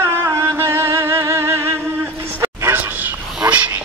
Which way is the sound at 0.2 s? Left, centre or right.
Right.